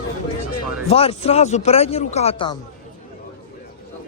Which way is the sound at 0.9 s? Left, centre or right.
Centre.